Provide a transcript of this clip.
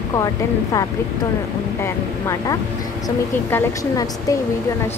Cotton ఫ్యాబ్రిక్తో ఉంటాయి అన్నమాట. So మీకు ఈ కలెక్షన్ నచ్చితే, ఈ వీడియో నచ్చితే.